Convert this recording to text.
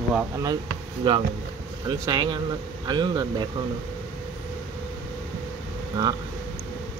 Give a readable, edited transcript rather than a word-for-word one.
Vợt anh nó gần ánh sáng nó ánh lên đẹp hơn nữa. Đó.